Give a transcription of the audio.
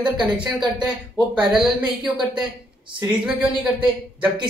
अंदर कनेक्शन करते हैं वो पैरेलल में ही क्यों करते हैं, सीरीज में क्यों नहीं करते? जबकि